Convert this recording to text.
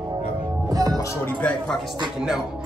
Yeah. My shorty back pocket sticking out.